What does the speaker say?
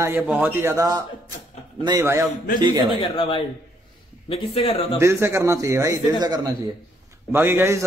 ये बहुत ही ज्यादा नहीं भाई, अब ठीक है भाई। नहीं कर रहा भाई, मैं किससे कर रहा था? दिल से करना चाहिए भाई, दिल से करना चाहिए। बाकी गाइस।